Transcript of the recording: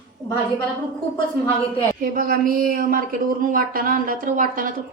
भाजीपाला पण खूपच महाग येते आहे. हे बघा, मी मार्केटवरून वाटाणा आणला तर वाटाणा तर.